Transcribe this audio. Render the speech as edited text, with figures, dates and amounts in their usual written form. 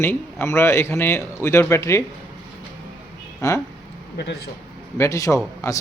নেই আমরা এখানে উইদাউট ব্যাটারি, হ্যাঁ, ব্যাটারি সহ। ব্যাটারি সহ। আচ্ছা।